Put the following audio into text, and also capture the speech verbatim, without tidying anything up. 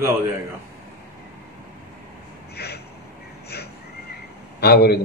हो जाएगा। हाँ गुरु जी।